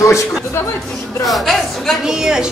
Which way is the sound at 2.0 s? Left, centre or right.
Centre.